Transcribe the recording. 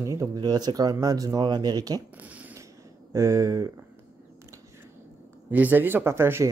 Donc c'est carrément du nord-américain. Les avis sont partagés.